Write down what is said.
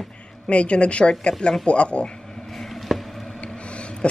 Medyo nag-shortcut lang po ako.